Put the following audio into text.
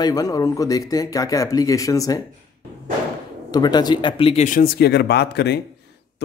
By one और उनको देखते हैं क्या क्या एप्लीकेशंस हैं। तो बेटा जी एप्लीकेशंस की अगर बात करें तो